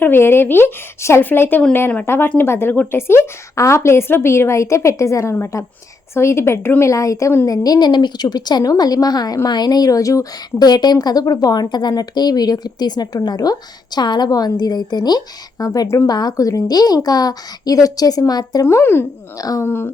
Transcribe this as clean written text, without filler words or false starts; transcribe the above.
వేరేవి షెల్ఫ్లు అయితే ఉన్నాయన్నమాట. వాటిని బద్దలు కొట్టేసి ఆ ప్లేస్లో బీరువా అయితే పెట్టేశారనమాట. సో ఇది బెడ్రూమ్ ఇలా అయితే ఉందండి. నిన్న మీకు చూపించాను. మళ్ళీ మా ఆయన ఈరోజు డే టైం కదా, ఇప్పుడు బాగుంటుంది అన్నట్టుగా ఈ వీడియో క్లిప్ తీసినట్టున్నారు. చాలా బాగుంది ఇదైతేని. బెడ్రూమ్ బాగా కుదిరింది. ఇంకా ఇది వచ్చేసి మాత్రము.